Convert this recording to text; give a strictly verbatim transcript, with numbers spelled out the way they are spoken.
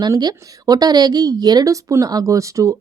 ನನಗೆ ಒಟ್ಟಾರೆಯಾಗಿ ಎರಡು ಸ್ಪೂನ್ ಆಗುವಷ್ಟು.